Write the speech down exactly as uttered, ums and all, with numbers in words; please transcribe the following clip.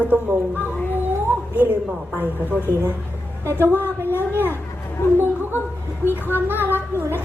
ตุ้มมง โอ้โห พี่ลืมบอกไปขอโทษทีนะ แต่จะว่าไปแล้วเนี่ยลุงมงเขาก็มีความน่ารักอยู่นะ